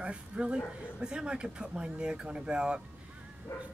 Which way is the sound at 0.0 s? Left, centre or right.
Centre.